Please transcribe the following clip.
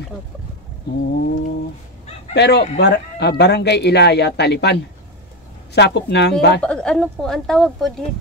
Opo. Oh. Pero Barangay Ilaya, Talipan. Sakop ng Pero pag ano po, ang tawag po dito.